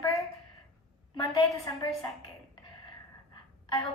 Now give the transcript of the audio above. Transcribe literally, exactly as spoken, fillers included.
Monday, December second. I hope.